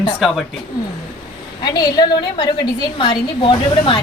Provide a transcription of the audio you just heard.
కాబట్టి. అండ్ ఎల్లోలోనే మరొక డిజైన్ మారింది, బార్డర్ కూడా మారింది.